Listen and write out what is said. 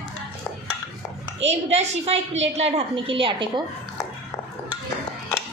एक बेटा शिफा, एक प्लेट ला ढकने के लिए आटे को।